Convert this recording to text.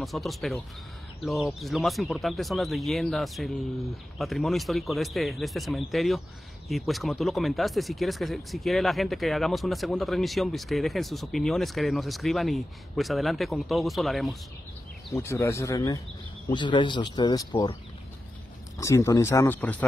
Nosotros, pero lo más importante son las leyendas, el patrimonio histórico de este cementerio. Y pues como tú lo comentaste, si quiere la gente que hagamos una segunda transmisión, pues que dejen sus opiniones, que nos escriban y pues adelante, con todo gusto lo haremos. Muchas gracias, René. Muchas gracias a ustedes por sintonizarnos, por estar.